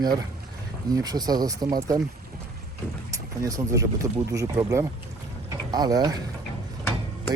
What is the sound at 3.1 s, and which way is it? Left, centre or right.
Speech, centre.